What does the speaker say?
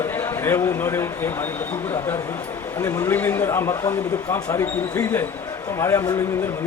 રહેવું ન રહેવું એ મારી બધી ઉપર આધાર છે. અને મંડળીની અંદર આ મકાનનું બધું કામ સારી પૂરું થઈ જાય તો મારે આ મંડળીની અંદર મને.